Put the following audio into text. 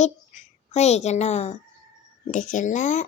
হয়ে গেল। ଦେଖିଲା।